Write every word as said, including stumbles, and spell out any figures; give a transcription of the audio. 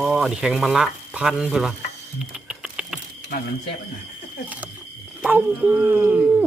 อ๋ออันนี้แข็งมะละพันเพิ่นว่า มันมันแซ่บนะ เป้า